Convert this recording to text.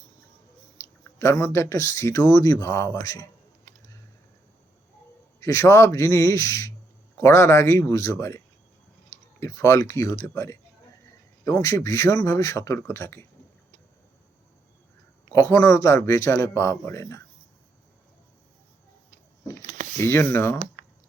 তার মধ্যে একটা স্থিতধী ভাব আসে। সে সব জিনিস করার আগেই বুঝতে পারে এর ফল কি হতে পারে, এবং সে ভীষণভাবে সতর্ক থাকে, কখনো তার বেচালে পা পড়ে না। এই জন্য।